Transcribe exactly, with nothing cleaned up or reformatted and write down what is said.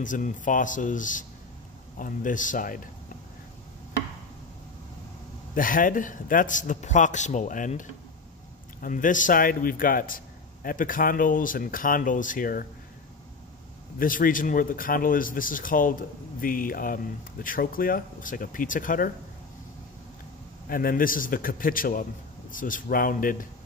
And fossas on this side. The head, that's the proximal end. On this side, we've got epicondyles and condyles here. This region where the condyle is, this is called the, um, the trochlea. Looks like a pizza cutter. And then this is the capitulum. It's this rounded